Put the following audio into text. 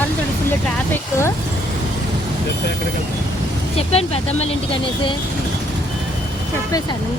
Full traffic. చెప్పాను పెద్దమ్మల ఇంటికి అనేసి చెప్పేశాను.